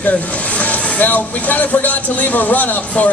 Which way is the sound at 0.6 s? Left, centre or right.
Left.